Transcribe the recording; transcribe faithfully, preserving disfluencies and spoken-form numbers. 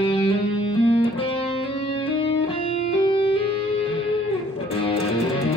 (no speech)